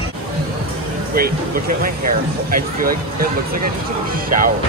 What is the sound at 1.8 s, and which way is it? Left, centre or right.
Speech, right.